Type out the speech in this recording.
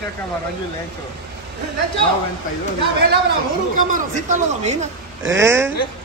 El camarón y Lencho. Lencho, 92. Ya ve la bravura, un camaroncito lo domina. ¿Eh?